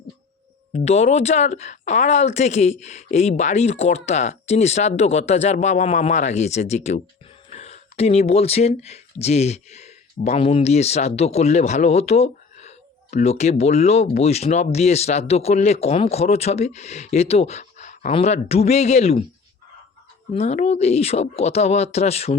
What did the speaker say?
দরজার আড়াল থেকে এই বাড়ির কর্তা, যিনি শ্রাদ্ধকর্তা, যার বাবা মা মারা গিয়েছে যে কেউ, তিনি বলছেন যে বামুন দিয়ে শ্রাদ্ধ করলে ভালো হতো। লোকে বলল বৈষ্ণব দিয়ে শ্রাদ্ধ করলে কম খরচ হবে, এ তো আমরা ডুবে গেলুম। নারদ এই সব কথাবার্তা শুনে।